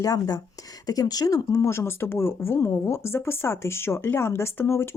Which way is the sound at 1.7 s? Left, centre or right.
Left.